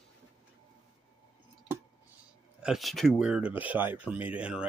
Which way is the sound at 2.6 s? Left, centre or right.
Centre.